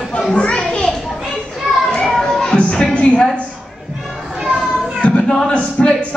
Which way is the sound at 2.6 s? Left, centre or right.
Centre.